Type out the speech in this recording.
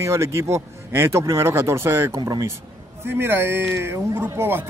El equipo en estos primeros 14 compromisos? Sí, mira, es un grupo bastante.